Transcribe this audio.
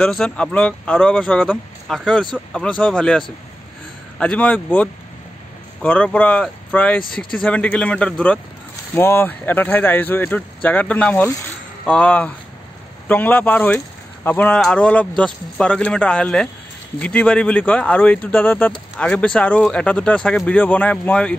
হোসেন, আপোনালোক আৰু এবাৰ স্বাগতম। আশা কৰিছোঁ আপোনালোক চব ভালে আছে। আজি মই বহুত ঘৰৰ পৰা প্ৰায় 60-70 কিলোমিটাৰ দূৰত মই এটা ঠাইত আহিছোঁ। এইটো জেগাটোৰ নাম হ'ল টংলা পাৰ হৈ আপোনাৰ আৰু অলপ 10-12 কিলোমিটাৰ আহিলে গীতিবাৰী বুলি কয়। আৰু এইটো দাদা তাত আগে পিছে আৰু এটা দুটা চাগে ভিডিঅ' বনাই মই।